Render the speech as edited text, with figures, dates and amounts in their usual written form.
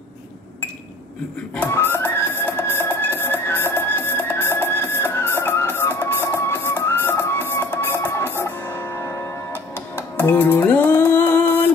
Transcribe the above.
ஒரு நாள்.